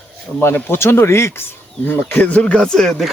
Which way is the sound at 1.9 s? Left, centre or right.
Left.